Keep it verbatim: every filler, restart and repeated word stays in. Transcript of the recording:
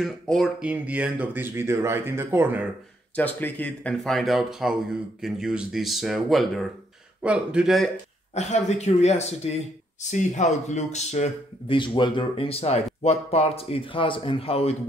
Or in the end of this video right in the corner. Just click it and find out how you can use this uh, welder. Well, today I have the curiosity, see how it looks, uh, this welder inside, what parts it has and how it